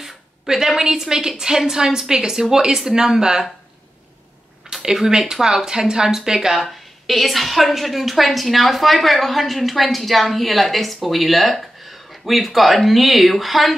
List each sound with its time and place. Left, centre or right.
0.0 s a woman's voice: centre
4.9 s speech: centre
6.6 s a woman's voice: centre